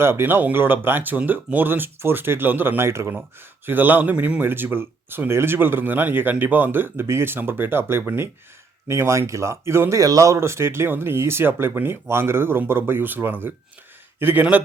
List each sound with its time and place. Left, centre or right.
0.0 s speech: right
10.0 s speech: right